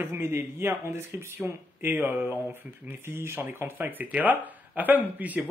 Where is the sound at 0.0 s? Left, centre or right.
Right.